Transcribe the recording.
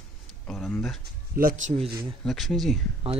और अंदर लक्ष्मी जी है। लक्ष्मी जी। हाँ।